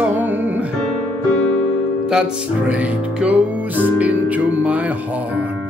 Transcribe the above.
Song that straight goes into my heart.